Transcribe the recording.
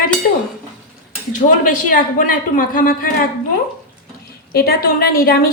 তো ঝোল বেশি রাখবো না, একটু মাখা মাখা রাখবো। এটা তোমরা নিরামিষ।